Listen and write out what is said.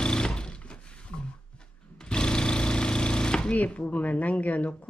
위에 부분만 남겨놓고.